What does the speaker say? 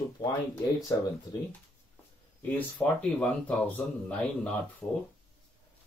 0.873 is 41,904.